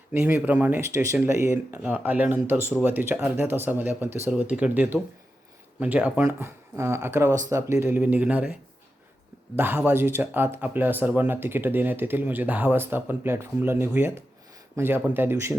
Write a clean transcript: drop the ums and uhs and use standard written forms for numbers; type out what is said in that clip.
नेहमीप्रमाणे स्टेशनला आल्यानंतर सुरुवातीच्या अर्ध्या तासामध्ये आपण ते सर्व तिकीट देतो. म्हणजे आपण 11 वाजता आपली रेल्वे निघणार आहे. 10 वाजेच्या आत आपल्या सर्वांना तिकीटं देण्यात येतील. म्हणजे 10 वाजता आपण प्लॅटफॉर्मला निघूयात. म्हणजे आपण त्या दिवशी.